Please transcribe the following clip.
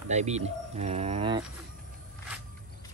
Đai pin này. Đấy.